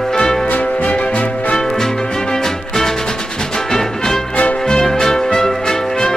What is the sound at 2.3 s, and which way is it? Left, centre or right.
Music, centre.